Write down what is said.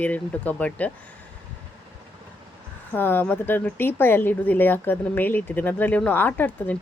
ಬೇರೆ ಉಂಟು ಕಬಟ್. ಮತ್ತು ನಾನು ಟೀಪಾಯಲ್ಲಿ ಇಡುವುದಿಲ್ಲ, ಯಾಕಂದರೆ ಮೇಲೆ ಇಟ್ಟಿದ್ದೇನೆ. ಅದರಲ್ಲಿ ಅವನು ಆಟ ಆಡ್ತಾನೆ.